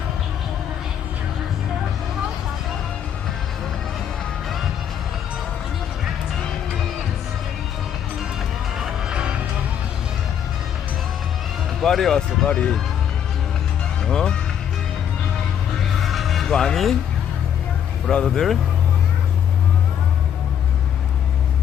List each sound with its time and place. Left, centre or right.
8.8 s music: centre
11.8 s speech: centre
12.5 s speech: centre
14.1 s speech: centre
16.0 s music: centre
18.1 s speech: centre